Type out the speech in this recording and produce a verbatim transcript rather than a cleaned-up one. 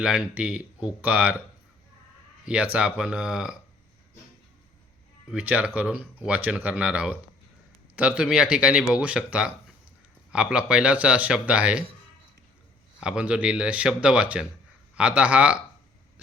वेलांटी, उकार याचा आपण विचार करून वाचन करणार आहोत. तर तुम्ही या ठिकाणी बघू शकता, आपला पहिलाच शब्द आहे आपण जो लिहिलेला आहे शब्द वाचन. आता हा.